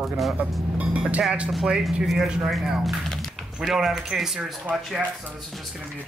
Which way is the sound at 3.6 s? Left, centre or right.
Centre.